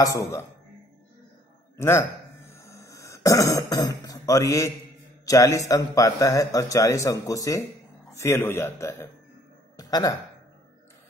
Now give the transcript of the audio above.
होगा ना, और ये 40 अंक पाता है और 40 अंकों से फेल हो जाता है, है ना।